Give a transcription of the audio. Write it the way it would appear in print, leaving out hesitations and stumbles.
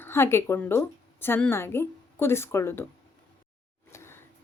ಹಾಕಿಕೊಂಡು ಚೆನ್ನಾಗಿ ಕುದಿಸ್ಕೊಳ್ಳೋದು.